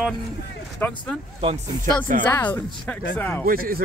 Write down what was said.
Dunstan? Dunstan checks out. Dunstan's out. Dunstan checks out. Which is a